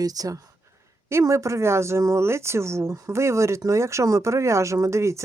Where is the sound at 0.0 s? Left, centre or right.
Right.